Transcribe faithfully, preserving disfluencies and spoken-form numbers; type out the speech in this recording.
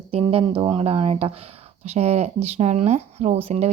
ത്തിന്റെ എന്തോ അങ്ങോട്ടാണ് കേട്ടോ. പക്ഷേ ജിഷ്ണുവേട്ടന് റോസിന്റെ.